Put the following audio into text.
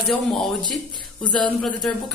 Fazer o molde usando protetor bucal.